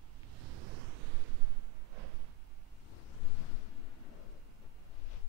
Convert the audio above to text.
(no speech)